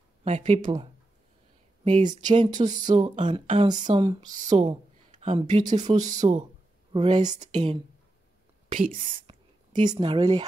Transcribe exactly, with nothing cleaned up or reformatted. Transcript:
My people, may his gentle soul and handsome soul and beautiful soul rest in peace. This na really.